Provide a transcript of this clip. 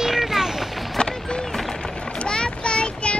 Deer, Daddy. Bye-bye.